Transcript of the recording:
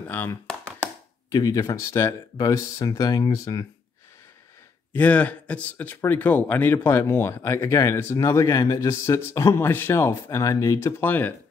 Give you different stat boosts and things, and yeah, it's pretty cool. I need to play it more. Again, it's another game that just sits on my shelf and I need to play it.